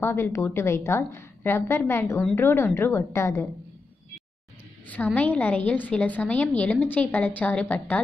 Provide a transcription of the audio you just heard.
டப்பாவில் போட்டு வைத்தால் ரப்பர் பேண்ட் ஒன்றோடொன்று ஒட்டாது. சமையலறையில் சில சமயம் எலுமிச்சை பழச்சாறு பட்டால்.